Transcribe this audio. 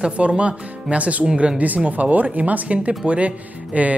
Esta forma me haces un grandísimo favor y más gente puede